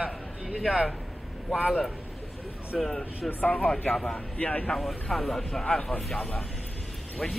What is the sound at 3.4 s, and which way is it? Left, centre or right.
Speech, left.